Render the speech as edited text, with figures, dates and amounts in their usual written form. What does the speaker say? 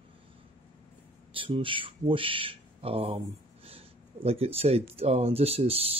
Tuswoosh. Like it said, this is